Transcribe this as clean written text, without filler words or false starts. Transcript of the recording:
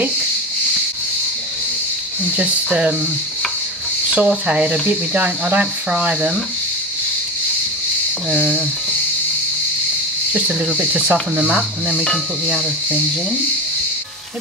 And just saute it a bit. I don't fry them. Just a little bit to soften them up, and then we can put the other things in.